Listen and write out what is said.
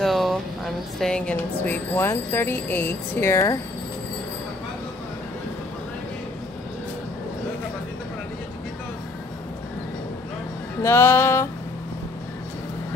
So I'm staying in suite 138 here. No.